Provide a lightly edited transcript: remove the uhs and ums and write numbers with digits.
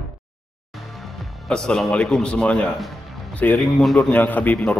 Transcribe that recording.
Assalamualaikum semuanya. Seiring mundurnya Khabib.